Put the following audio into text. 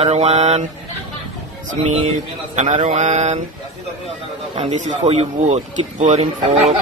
Another one. Smith, another one. And this is for you vote. Keep voting for.